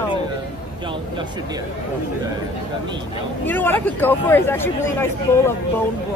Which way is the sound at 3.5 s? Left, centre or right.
Centre.